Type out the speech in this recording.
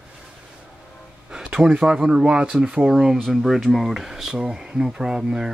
2500 watts into 4 ohms in bridge mode, so no problem there.